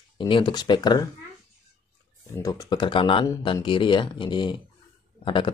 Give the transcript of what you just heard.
Ini untuk speaker kanan dan kiri ya. Ini ada.